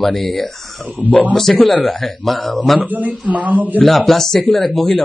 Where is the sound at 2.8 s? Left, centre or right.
Right.